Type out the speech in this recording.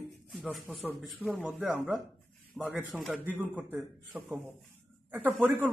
10 বছর 20 বছরের মধ্যে আমরা বাঘের সংখ্যা দ্বিগুণ করতে সক্ষম হব। একটা পরিকল্পনা।